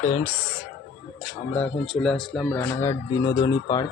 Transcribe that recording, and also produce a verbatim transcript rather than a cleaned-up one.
Friends, আমরা এখন চলে আসলাম রানাঘাট বিনোদনী পার্ক।